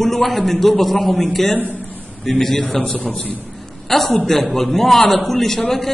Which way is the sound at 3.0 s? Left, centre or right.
Left.